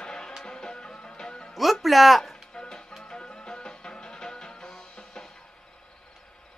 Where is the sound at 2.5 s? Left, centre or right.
Left.